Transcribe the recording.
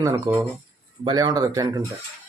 అనుకో భలే ఉంటుంది తింటుంటే.